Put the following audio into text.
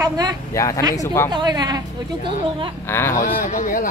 Á. Dạ, thanh niên xung phong. Tôi nè, rồi chú cứ luôn á. À, hồi có nghĩa là.